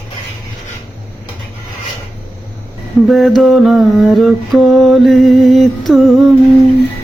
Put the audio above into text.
বেদনার কলি তুমি।